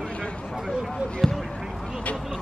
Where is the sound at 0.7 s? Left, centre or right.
Right.